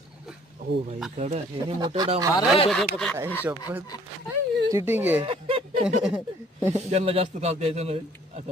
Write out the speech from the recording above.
हो भाई, कडक. ह्याने मोठा डाव मारला. काय शपथ, चिटिंग आहे. त्यांना जास्त त्रास द्यायचा नाही.